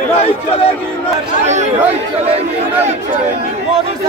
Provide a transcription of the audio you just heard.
नहीं चलेगी, नहीं चलेगी, नहीं चलेगी। मोदी।